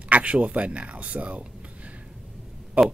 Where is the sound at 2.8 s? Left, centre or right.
Right.